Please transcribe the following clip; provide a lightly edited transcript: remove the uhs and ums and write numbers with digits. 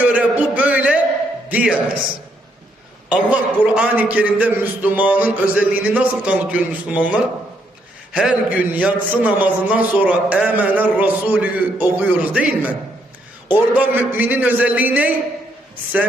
Göre bu böyle diyemez. Allah Kur'an-ı Kerim'de Müslümanın özelliğini nasıl tanıtıyor Müslümanlar? Her gün yatsı namazından sonra Âmener Resulü okuyoruz değil mi? Orada müminin özelliği ne?